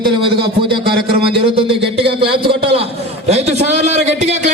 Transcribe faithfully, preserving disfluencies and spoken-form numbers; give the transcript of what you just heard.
మీదుగా పూజా కార్యక్రమం జరుగుతుంది. గట్టిగా క్లాప్స్ కొట్టాలా రైతు సోదరులారా, గట్టిగా.